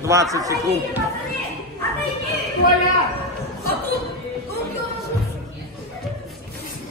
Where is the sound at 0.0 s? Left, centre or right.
Centre.